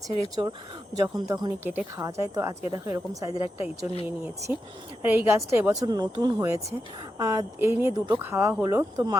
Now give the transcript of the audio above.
এঁচোড় যখন তখনই কেটে খাওয়া যায়। তো আজকে দেখো এরকম সাইজের একটা এঁচোড় নিয়ে নিয়েছি। আর এই গাছটা এবছর নতুন হয়েছে, এই নিয়ে দুটো খাওয়া হলো। তো মা।